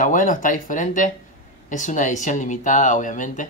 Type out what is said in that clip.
Está bueno, está diferente. Es una edición limitada, obviamente.